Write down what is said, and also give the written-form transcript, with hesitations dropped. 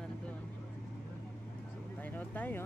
Nandun. So, tayo tayo.